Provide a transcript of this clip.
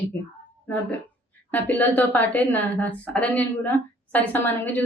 నా పిల్లలతో పాటే నా అరణ్యను కూడా సరి సమానంగా.